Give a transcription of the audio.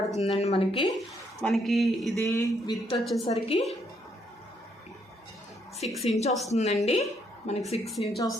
పడుతుందండి మనకి. ఇది విత్ వచ్చేసరికి 6 ఇంచ్ వస్తుందండి. మనకి 6 ఇంచ్ వస్తుంది.